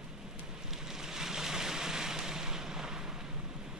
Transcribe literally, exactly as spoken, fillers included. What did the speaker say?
(no speech)